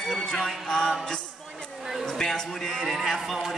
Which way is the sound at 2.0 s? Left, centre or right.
Left.